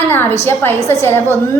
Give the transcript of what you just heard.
അനാവശ്യ പൈസ ചിലവൊന്നും.